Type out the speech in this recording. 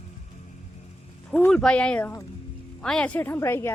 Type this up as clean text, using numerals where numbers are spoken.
ફૂલ ભાઈ, અહીંયા અહીંયા શેઠ સંભળાઈ ગયા.